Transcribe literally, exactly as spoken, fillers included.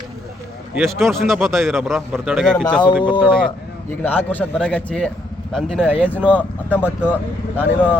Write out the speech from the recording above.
ಎಷ್ಟು ವರ್ಷದಿಂದ ಬರ್ತಾ ಇದ್ದೀರಾ ಬ್ರೋ ಬರ್ತಡೆಗೆ, ಕಿಚ್ಚ ಸುದೀಪ್ ಬರ್ತಡೆಗೆ? ಈಗ ನಾಲ್ಕು ವರ್ಷದ ಬರಗಚ್ಚಿ. ನಂದಿನ ಏಜ್ನು ಹತ್ತೊಂಬತ್ತು, ನಾನೇನೋ.